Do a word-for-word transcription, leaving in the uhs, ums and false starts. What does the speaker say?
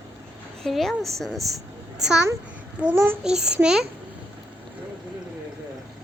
Görüyor musunuz? Tam bunun ismi.